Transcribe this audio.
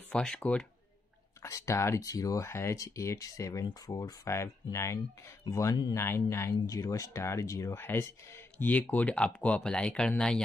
First code *0#874591990*0#, ये code आपको apply करना है।